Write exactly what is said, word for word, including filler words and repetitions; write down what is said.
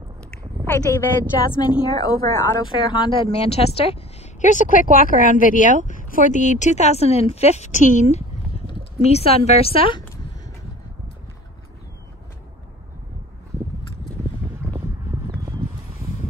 Hi David, Jasmine here over at AutoFair Honda in Manchester. Here's a quick walk around video for the two thousand fifteen Nissan Versa.